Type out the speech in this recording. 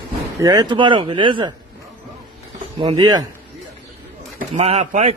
E aí, Tubarão, beleza? Bom dia. Mas, rapaz,